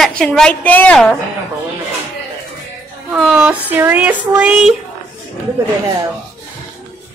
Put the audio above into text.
Section right there. Oh, seriously? Look what they have.